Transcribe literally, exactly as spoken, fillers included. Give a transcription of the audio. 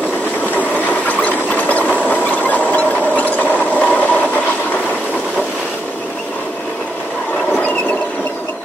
(no speech)